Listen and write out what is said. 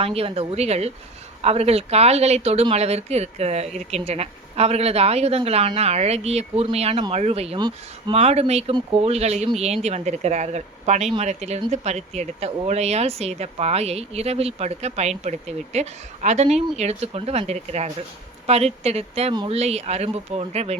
தாங்கி வந்த உரிகள் அவர்கள் கால்களை தொடும் அளவிற்கு இருக்கின்றன. அவர்களது ஆயுதங்களான அழகிய கூர்மையான மழுவையும் மாடு மேய்க்கும் கோல்களையும் ஏந்தி வந்திருக்கிறார்கள். பனை மரத்திலிருந்து பறித்து எடுத்த ஓலையால் செய்த பாயை இரவில் படுக்க பயன்படுத்திவிட்டு அதனையும் எடுத்துக்கொண்டு வந்திருக்கிறார்கள். பறித்தெடுத்த முல்லை அரும்பு போன்ற.